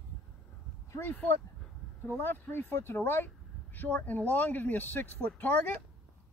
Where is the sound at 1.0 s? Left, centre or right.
Left.